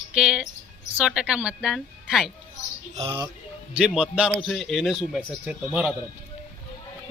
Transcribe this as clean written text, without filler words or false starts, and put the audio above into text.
કે 100% મતદાન થાય. જે મતદારો છે એને શું મેસેજ છે તમારા તરફથી?